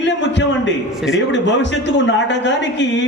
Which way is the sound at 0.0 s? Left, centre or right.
Left.